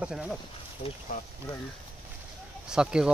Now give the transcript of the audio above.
सकिएको।